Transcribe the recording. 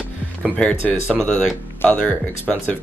Compared to some of the other expensive